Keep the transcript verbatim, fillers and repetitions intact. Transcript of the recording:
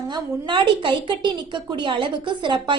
முன்னாடி கை கட்டி நிற்கக்கூடிய அளவுக்கு சிறப்பா.